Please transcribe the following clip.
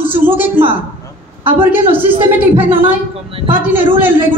Sumo kekma abar keno systematic phai nanai party ne rule and.